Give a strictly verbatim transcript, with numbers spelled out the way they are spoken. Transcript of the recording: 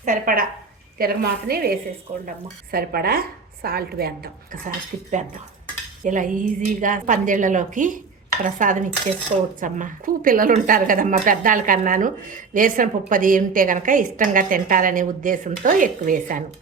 సరిపడా తిరగమాతనే వేసేసుకోండి అమ్మ. సరిపడా సాల్ట్ వేద్దాం. ఒకసారి తిప్పేద్దాం. ఇలా ఈజీగా పందిళ్ళలోకి ప్రసాదం ఇచ్చేసుకోవచ్చమ్మా. ఎక్కువ పిల్లలు ఉంటారు కదమ్మా, పెద్దాళ్ళ కన్నాను వేసిన పప్పు అది ఉంటే కనుక ఇష్టంగా తింటారనే ఉద్దేశంతో ఎక్కువ వేశాను.